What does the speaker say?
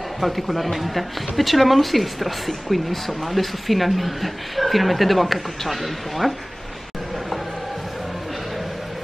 Particolarmente. Invece la mano sinistra sì, quindi insomma adesso finalmente, finalmente devo anche accorciarle un po', eh.